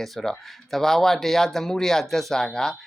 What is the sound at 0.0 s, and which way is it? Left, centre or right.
Speech, centre.